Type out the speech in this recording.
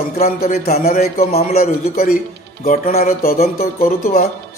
ସଂକ୍ରାନ୍ତରେ ଥାନାରେ ଏକ ମାମଲା ରୁଜୁ କରି ଘଟଣାର ତଦନ୍ତ କରୁଥିବା।